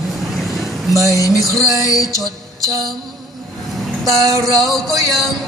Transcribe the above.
ไม่มีใครจดจำ แต่เราก็ยัง